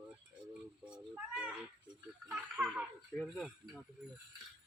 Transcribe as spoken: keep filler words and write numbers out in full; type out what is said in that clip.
দশ, এগারো, বারো, তেরো, চোদ্দো, পনেরো, ষোলোটা। ঠিক আছে তো? আচ্ছা, ঠিক আছে।